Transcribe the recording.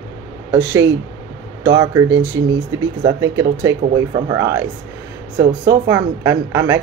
a shade darker than she needs to be, because I think it'll take away from her eyes. So far I'm